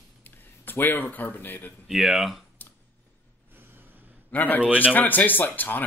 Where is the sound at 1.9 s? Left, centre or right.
Centre.